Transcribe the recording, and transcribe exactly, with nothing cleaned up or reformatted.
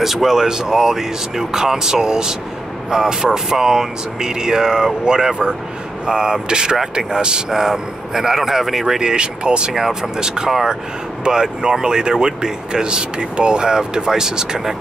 As well as all these new consoles uh, for phones, media, whatever, um, distracting us. Um, and I don't have any radiation pulsing out from this car, but normally there would be, because people have devices connected.